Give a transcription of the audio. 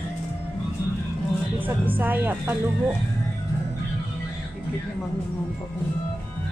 Sa Bisaya, paluho. Ikit naman naman pa kung.